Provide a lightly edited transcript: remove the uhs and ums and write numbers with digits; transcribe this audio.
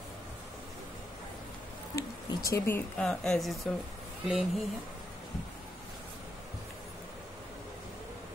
पीछे भी as usual plane ही है।